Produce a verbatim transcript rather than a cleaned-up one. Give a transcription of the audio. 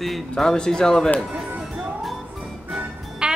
Thomas C. Sullivan.